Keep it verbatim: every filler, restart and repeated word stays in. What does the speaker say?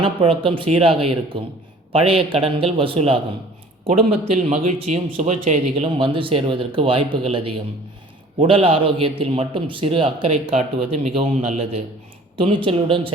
பணப்புழக்கம் சீராக இருக்கும். பழைய கடன்கள் வசூலாகும். குடும்பத்தில் மகிழ்ச்சியும் சுப செய்திகளும் வந்து சேருவதற்கு வாய்ப்புகள் அதிகம். உடல் ஆரோக்கியத்தில் மட்டும் சிறு அக்கறை காட்டுவது மிகவும் நல்லது. துணிச்சலுடன்.